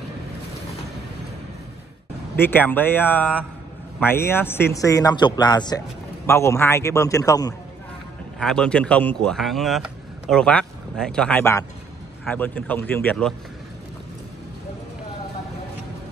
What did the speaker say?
Đi kèm với máy CNC 50 là sẽ bao gồm hai cái bơm chân không này. Hai bơm chân không của hãng Eurovac. Đấy, cho hai bàn, hai bơm chân không riêng biệt luôn.